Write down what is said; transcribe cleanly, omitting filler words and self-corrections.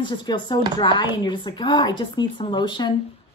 Just feel so dry and you're just like, oh, I just need some lotion.